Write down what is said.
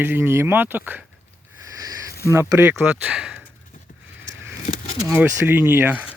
Лінії маток. Наприклад, ось лінія.